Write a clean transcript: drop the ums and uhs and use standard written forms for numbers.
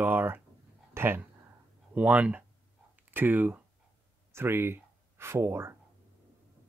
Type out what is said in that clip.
Are 10. 1, 2, 3, 4.